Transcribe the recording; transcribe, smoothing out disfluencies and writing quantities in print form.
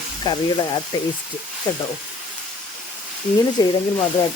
കറിയുടെ ആ ടേസ്റ്റ് കേട്ടോ. ഇങ്ങനെ ചെയ്തെങ്കിൽ മാത്രമേ.